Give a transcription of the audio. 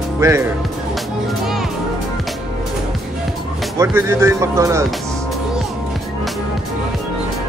Where? What will you do in McDonald's?